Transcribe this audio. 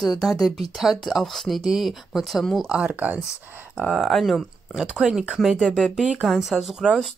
დადებითად ავხსნიდი მოცემულ არკანს. ანუ თქვენი ქმედებები განსაზღვრავს.